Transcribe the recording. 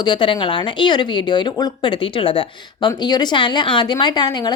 ചോദ്യോത്തരങ്ങളാണ് ഈ ഒരു വീഡിയോയിൽ ഉൾപ്പെടുത്തിയിട്ടുള്ളത്. അപ്പം ഈ ഒരു ചാനൽ ആദ്യമായിട്ടാണ് നിങ്ങൾ